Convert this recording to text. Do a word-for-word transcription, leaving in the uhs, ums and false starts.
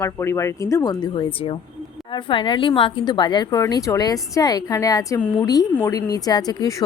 আমার পরিবারের কিন্তু বন্ধু হয়ে যেও। আর ফাইনালি মা কিন্তু বাজার করে নিয়ে চলে এসছে। আর এখানে আছে মুড়ি, মুড়ির নিচে আছে কিছু।